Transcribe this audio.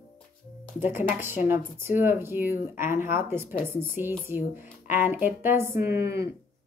The connection of the two of you and how this person sees you. And it doesn't.